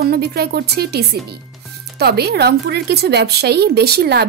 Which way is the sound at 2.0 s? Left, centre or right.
Right.